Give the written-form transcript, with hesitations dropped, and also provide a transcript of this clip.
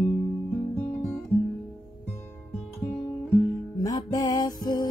My barefoot.